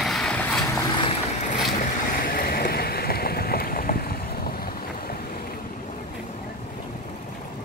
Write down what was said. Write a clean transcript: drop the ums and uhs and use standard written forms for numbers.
(no speech)